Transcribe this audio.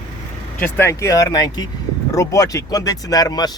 Чистенький, гарненький, робочий кондиціонер.